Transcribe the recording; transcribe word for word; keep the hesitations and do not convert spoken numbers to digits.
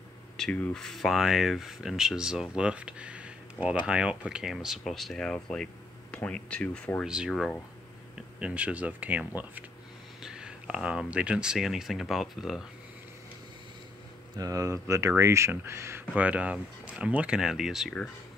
two five inches of lift, while the high output cam is supposed to have like point two four zero inches of cam lift. Um, they didn't say anything about the uh, the duration, but um, I'm looking at these here.